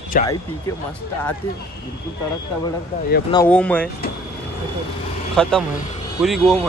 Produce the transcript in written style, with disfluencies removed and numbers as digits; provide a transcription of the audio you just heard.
चाय पी के मस्त आते, बिल्कुल तड़कता भड़कता. ये अपना ओम है, खत्म है पूरी गोम.